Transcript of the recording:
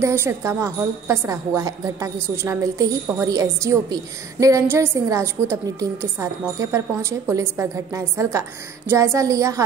दहशत का माहौल पसरा हुआ है। घटना की सूचना मिलते ही पोहरी एसडीओपी निरंजन सिंह राजपूत अपनी टीम के साथ मौके पर पहुंचे। पुलिस पर घटनास्थल का जायजा लिया।